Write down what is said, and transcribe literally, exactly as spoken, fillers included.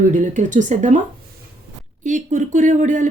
వీడియోలోకి వెళ్ళి చూసేద్దామా? ఈ కురుకురే వడియాలు.